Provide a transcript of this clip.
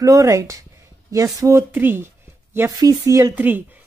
Chloride, SO3, FeCl3.